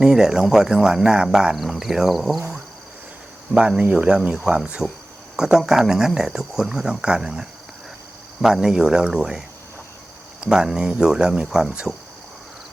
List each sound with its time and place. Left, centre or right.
0.0 s speech: centre
3.8 s speech: centre
10.4 s speech: centre